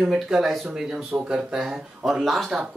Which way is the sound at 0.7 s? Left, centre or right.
Centre.